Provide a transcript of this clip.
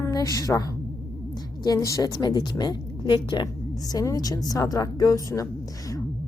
Neşrah, genişletmedik mi? Leke, senin için sadrak, göğsünü.